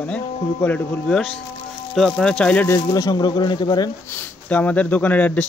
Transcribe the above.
খুবই কোয়ালিটিফুল ভিউয়ার্স। তো আপনারা চাইলে ড্রেসগুলো সংগ্রহ করে নিতে পারেন। তো আমাদের দোকানের অ্যাড্রেস।